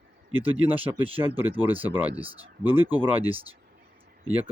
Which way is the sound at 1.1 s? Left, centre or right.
Right.